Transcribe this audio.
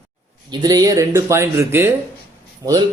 இதுலேயே 2 பாயிண்ட் இருக்கு. முதல்